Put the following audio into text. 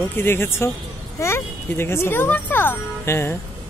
কি দেখেছো? হ্যাঁ, কি দেখেছো? ভিডিও করছো? হ্যাঁ।